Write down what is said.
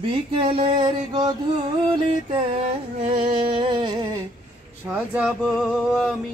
বিকেলের গোধূলিতে সাজাবো আমি।